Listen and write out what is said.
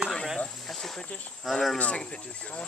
I don't know. Taking pictures.